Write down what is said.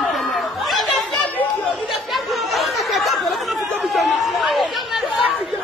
You dey fear video, you dey fear video.